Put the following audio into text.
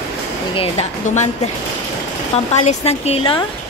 Sige, duman. Pampalis ng kilo?